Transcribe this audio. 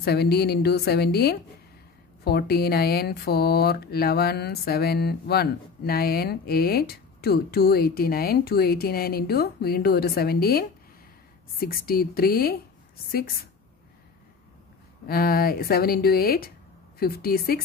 17 into 17, 49, 4, 11, 7, 1, 9, 8, 2, 289. 289 into വീണ്ടും ഒരു 17, 63, 6, 7 into 8, 56.